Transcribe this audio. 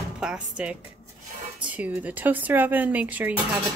plastic to the toaster oven. Make sure you have a